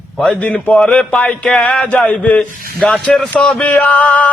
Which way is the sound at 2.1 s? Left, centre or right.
Left.